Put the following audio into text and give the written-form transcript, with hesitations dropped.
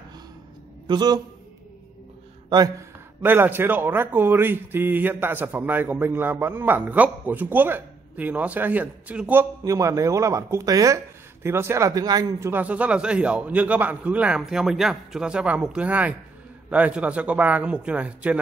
Cứ giữ. Đây, đây là chế độ recovery. Thì hiện tại sản phẩm này của mình là vẫn bản gốc của Trung Quốc ấy, thì nó sẽ hiện chữ Trung Quốc, nhưng mà nếu là bản quốc tế ấy, thì nó sẽ là tiếng Anh, chúng ta sẽ rất là dễ hiểu. Nhưng các bạn cứ làm theo mình nhá. Chúng ta sẽ vào mục thứ hai. Đây, chúng ta sẽ có ba cái mục như này. Trên.